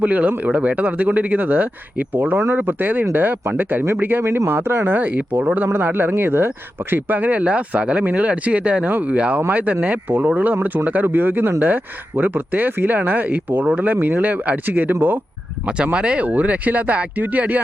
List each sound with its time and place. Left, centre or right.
0.0 s speech: right
4.2 s speech: right
15.6 s speech: centre